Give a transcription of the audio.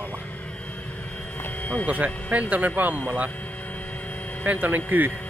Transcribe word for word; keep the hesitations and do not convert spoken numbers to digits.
Onko se Peltonen Vammala? Peltonen Ky.